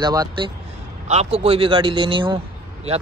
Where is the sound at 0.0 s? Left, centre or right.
Centre.